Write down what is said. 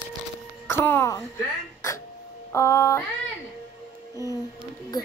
Kong. K O N G.